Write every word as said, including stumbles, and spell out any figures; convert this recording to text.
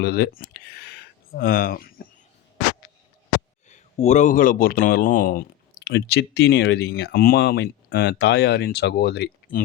உறவுகளை பொறுத்தவரையிலும் சித்தின்னு எழுதிங்க. அம்மாவின் தாயாரின் சகோதரி.